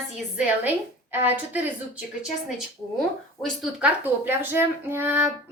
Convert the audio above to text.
Є зелень, 4 зубчики чесничку, ось тут картопля вже.